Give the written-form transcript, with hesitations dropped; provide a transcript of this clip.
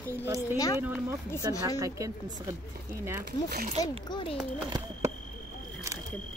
باستيلينو المفضل هاكا كنت نسغد هنا. مفضل كورينو. هاكا كنت.